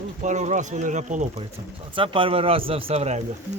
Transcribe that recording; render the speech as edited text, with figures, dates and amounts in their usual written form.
Пару раз вони вже полопаються. Це перший раз за все время.